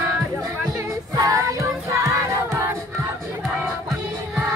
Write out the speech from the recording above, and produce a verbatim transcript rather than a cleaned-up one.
Sa iyong kaarawan, happy, happy.